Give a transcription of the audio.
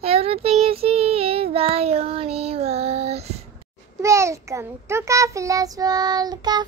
Everything you see is the universe. Welcome to Kafila's World.